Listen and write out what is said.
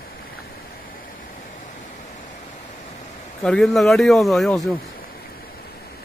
ཀར་གིལ་ལ་ག་རི་ཡོང་སོང་ཡོང་སོང་།